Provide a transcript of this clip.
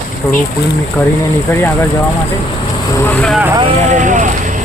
થોડું કુલિંગ કરીને નીકળીએ આગળ જવા માટે. તો વિડીયોમાં બન્યા રહેજો.